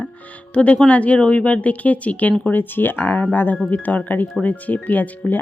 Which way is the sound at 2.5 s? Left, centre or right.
Left.